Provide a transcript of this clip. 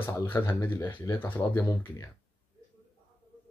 اللي خدها النادي الأهلي اللي هي بتاعت القضية ممكن يعني.